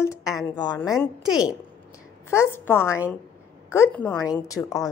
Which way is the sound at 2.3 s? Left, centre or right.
Centre.